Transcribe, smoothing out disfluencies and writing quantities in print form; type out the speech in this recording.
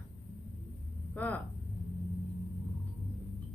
ก็